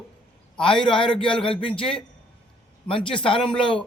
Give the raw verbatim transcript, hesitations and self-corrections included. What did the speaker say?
ఆయుర ఆరోగ్యాలు కల్పించి మంచి స్థానంలో.